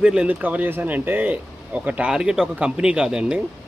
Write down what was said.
పేర్లు ఎందుకు కవర్ చేశానంటే ఒక టార్గెట్ ఒక కంపెనీ కాదండి.